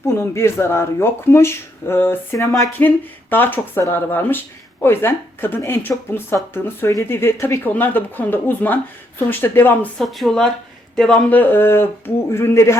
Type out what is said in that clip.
Bunun bir zararı yokmuş. Sinemaki'nin daha çok zararı varmış. O yüzden kadın en çok bunu sattığını söyledi ve tabii ki onlar da bu konuda uzman. Sonuçta devamlı satıyorlar. Devamlı bu ürünleri.